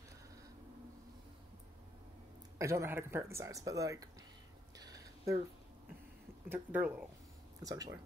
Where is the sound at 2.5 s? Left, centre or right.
Centre.